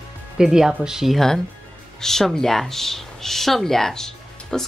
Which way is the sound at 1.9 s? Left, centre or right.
Centre.